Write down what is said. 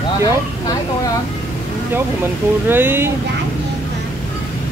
Chốt Chốt thì mình curry.